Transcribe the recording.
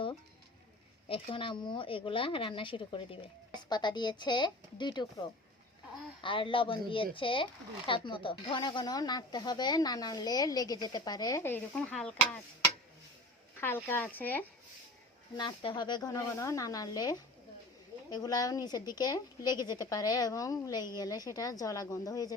এখন আম্মু এগুলা রান্না শুরু করে দিবে। তেজপাতা দিয়েছে 2 টুকরো আর লবণ দিয়েছে স্বাদ মতো। ঘন ঘন নাড়তে হবে, না নাড়লে লেগে যেতে পারে। এইরকম হালকা হালকা আছে, নাড়তে হবে ঘন ঘন, না নাড়লে এগুলা নিচের দিকে লেগে যেতে পারে এবং লেগে গেলে সেটা জলা গন্ধ হয়ে যেতে।